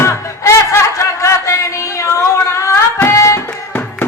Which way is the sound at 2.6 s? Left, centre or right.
Left.